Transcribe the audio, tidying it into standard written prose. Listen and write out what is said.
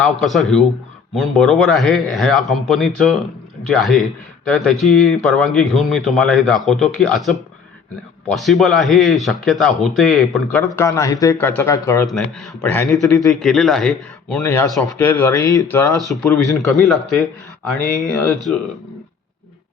नाव कसं घेऊ? म्हणून बरोबर आहे, ह्या कंपनीचं जे आहे तर त्याची परवानगी घेऊन मी तुम्हाला हे दाखवतो की असं पॉसिबल आहे, शक्यता होते, पण करत का नाही ते त्याचं काय कळत नाही. पण ह्यानी तरी ते केलेलं आहे, म्हणून ह्या सॉफ्टवेअरद्वारे जरा सुपरविजन कमी लागते आणि.